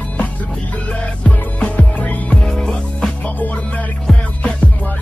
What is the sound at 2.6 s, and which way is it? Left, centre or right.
Music, centre.